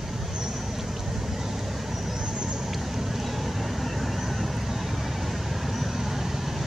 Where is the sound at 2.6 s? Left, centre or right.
Centre.